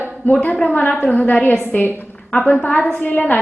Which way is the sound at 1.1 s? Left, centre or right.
Left.